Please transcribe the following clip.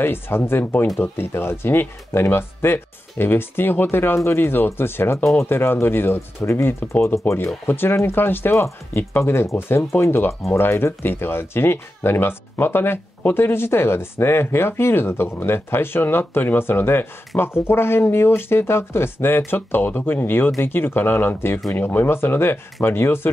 3000ポイントっていった形になります。で、ウェスティンホテルリゾーツ、シェラトンホテルリゾーツ、トリビュートポートフォリオ、こちらに関しては1泊で5000ポイントがもらえるっていった形になります。またね、ホテル自体がですね、フェアフィールドとかもね、対象になっておりますので、まあ、ここら辺利用していただくとですね、ちょっとお得に利用できるかななんていうふうに思いますので、まあ、利用する